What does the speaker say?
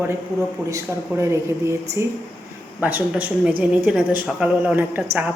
পরে পুরো পরিষ্কার করে রেখে দিয়েছি, বাসন টাসন মেজে নিয়েছি, না তো সকালবেলা অনেকটা চাপ।